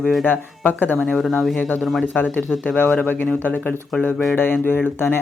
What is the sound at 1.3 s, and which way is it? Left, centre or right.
Speech, centre.